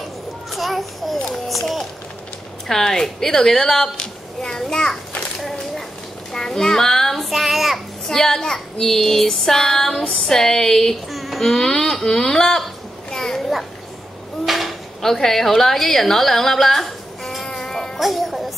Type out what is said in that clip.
三四六七。係，呢度幾多粒？兩粒，兩粒，唔啱。三粒，一、二、三、四、五，五粒。兩粒。 OK，好啦，一人攞兩粒啦。我要。